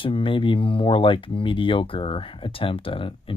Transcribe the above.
To maybe more like mediocre attempt at an